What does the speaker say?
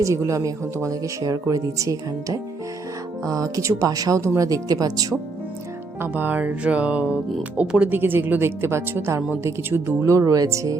যেগুলো আমি এখন তোমাদেরকে শেয়ার করে দিচ্ছি। এখানটায় কিছু পাশাও তোমরা দেখতে পাচ্ছ। আবার ওপরের দিকে যেগুলো দেখতে পাচ্ছ তার মধ্যে কিছু দুলও রয়েছে।